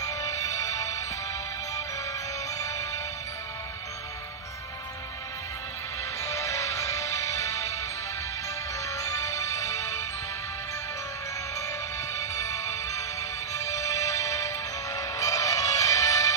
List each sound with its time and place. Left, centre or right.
0.0 s music: left
2.6 s music: left
6.2 s music: left
8.8 s music: left
12.1 s music: left